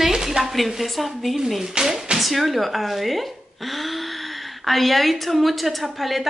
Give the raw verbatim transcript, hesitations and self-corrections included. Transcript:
Y las princesas Disney, qué chulo. A ver. Había visto mucho estas paletas.